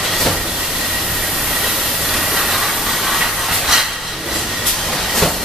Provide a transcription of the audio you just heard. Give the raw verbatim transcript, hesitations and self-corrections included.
(no speech)